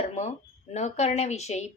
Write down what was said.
कर्म न करण्याविषयी.